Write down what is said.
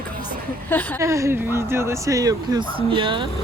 Her videoda şey yapıyorsun ya.